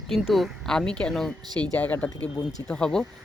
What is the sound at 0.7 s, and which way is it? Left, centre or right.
Speech, centre.